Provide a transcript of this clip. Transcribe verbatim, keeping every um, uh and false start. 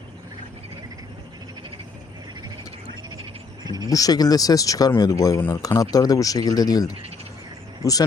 Bu şekilde ses çıkarmıyordu bu hayvanlar. Kanatları da bu şekilde değildi. Bu sene